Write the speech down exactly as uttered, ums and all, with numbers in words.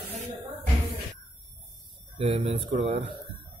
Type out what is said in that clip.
Men's wire.